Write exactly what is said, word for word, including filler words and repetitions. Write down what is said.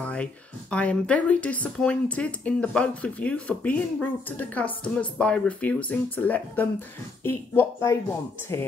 I am very disappointed in the both of you for being rude to the customers by refusing to let them eat what they want here.